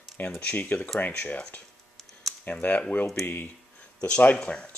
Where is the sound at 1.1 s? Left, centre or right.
Left.